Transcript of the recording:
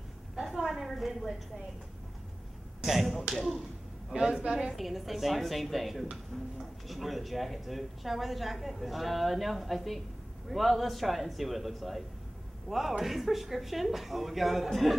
That's why I never did lip sync. Okay, good. That was better. In the same part? Same thing. Should she wear the jacket too? Should I wear the jacket? No, I think, well, let's try it and see what it looks like. Whoa, are these prescription? Oh, we got it.